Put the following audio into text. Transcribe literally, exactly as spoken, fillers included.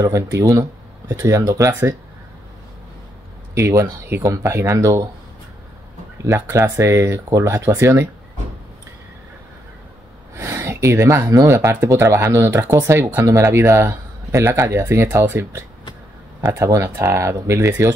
Los veintiuno estoy dando clases y bueno, y compaginando las clases con las actuaciones y demás, ¿no? Y aparte, pues trabajando en otras cosas y buscándome la vida en la calle, así he estado siempre. Hasta, bueno, hasta dos mil dieciocho.